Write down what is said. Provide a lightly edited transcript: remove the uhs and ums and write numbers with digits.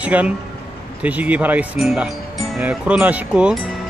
시간 되시기 바라겠습니다. 코로나19.